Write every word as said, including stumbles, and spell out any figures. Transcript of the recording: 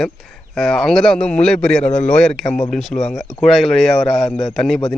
அங்கே தான் வந்து முல்லை பெரியாரோட லோயர் கேம்ப் அப்படின்னு சொல்லுவாங்க. குழாய்கள் வழியாக வர அந்த தண்ணி பார்த்தீங்கன்னா.